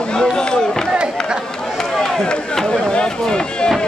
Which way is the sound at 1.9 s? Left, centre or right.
Centre.